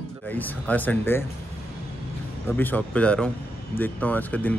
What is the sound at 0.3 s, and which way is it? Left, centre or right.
Speech, centre.